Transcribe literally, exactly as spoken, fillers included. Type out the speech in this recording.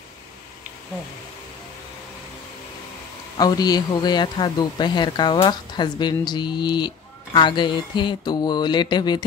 और ये हो गया था दोपहर का वक्त, हस्बैंड जी आ गए थे तो वो लेटे हुए थे।